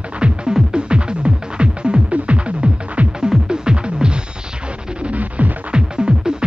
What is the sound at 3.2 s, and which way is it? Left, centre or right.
Music, centre.